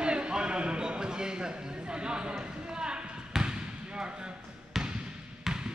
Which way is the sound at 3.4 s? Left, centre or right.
Right.